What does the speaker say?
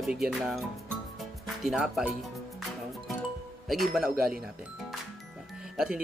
Bigyan ng tinapay, no? Nag-iba na ugali natin. At hindi